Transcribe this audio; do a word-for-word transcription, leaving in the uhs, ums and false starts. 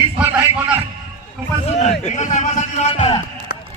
ही स्पर्धा एक होणार. खूपच सुंदर. एकदा साहेबांसाठी जोरात टाळ्या.